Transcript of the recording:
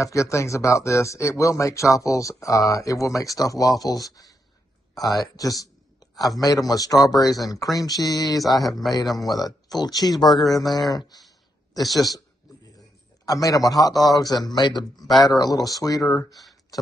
Good things about this. It will make chaffles. It will make stuffed waffles. I've made them with strawberries and cream cheese. I have made them with a full cheeseburger in there. It's just, I made them with hot dogs and made the batter a little sweeter to